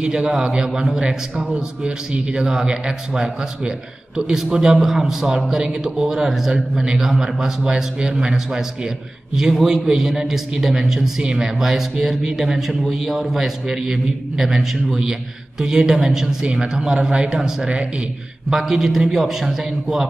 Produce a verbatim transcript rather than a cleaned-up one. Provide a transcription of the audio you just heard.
की जगह आ गया one over x का होल स्क्वायर, सी की जगह आ गया एक्स वाई का स्क्वायर। तो इसको जब हम सॉल्व करेंगे तो ओवरऑल रिजल्ट बनेगा हमारे पास y square minus y square. ये वो इक्वेशन है जिसकी डायमेंशन सेम है, वाई स्क्वायर भी डायमेंशन वही है और वाई स्क्वायर ये भी डायमेंशन वही है, तो ये डायमेंशन सेम है, तो हमारा राइट आंसर है ए। बाकी जितने भी ऑप्शंस हैं इनको आप।